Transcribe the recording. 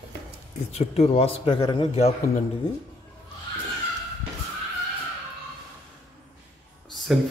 ఇది చుట్టూరు వాస్తు ప్రకారంగా గ్యాప్ ఉందండి. ఇది సెల్ఫ్.